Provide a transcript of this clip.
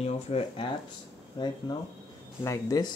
Of your apps right now like this.